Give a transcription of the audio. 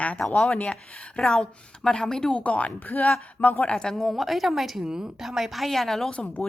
นะแต่ว่าวันนี้เรามาทำให้ดูก่อนเพื่อบางคนอาจจะงงว่าเอ้ยทำไมไพ่ยานาโลกสมบูรณ์